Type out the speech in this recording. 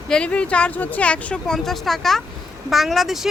Delivery charge হচ্ছে 150 টাকা। বাংলাদেশে।